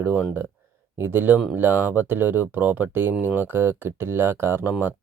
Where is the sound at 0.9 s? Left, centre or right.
Right.